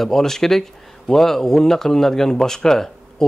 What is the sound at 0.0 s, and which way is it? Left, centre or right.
A man's voice, centre.